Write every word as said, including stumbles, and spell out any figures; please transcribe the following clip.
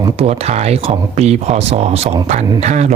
ตัวท้ายของปีพศ สองพันห้า